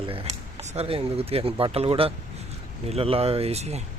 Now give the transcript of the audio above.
సరే ఎందుకు తీయని బట్టలు కూడా నీళ్ళల్లో వేసి.